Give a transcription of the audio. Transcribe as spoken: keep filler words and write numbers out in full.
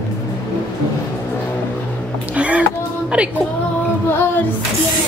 Aray ko.